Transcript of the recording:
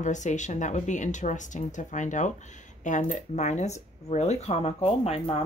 Conversation. That would be interesting to find out. And mine is really comical. My mom